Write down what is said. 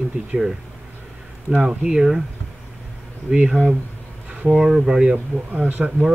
Integer. Now here we have four variable.